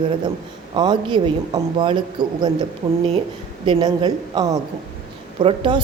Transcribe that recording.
விரதம் ஆகியவையும் அம்பாளுக்கு உகந்த புண்ணிய தினங்கள் ஆகும். புரட்டாசி.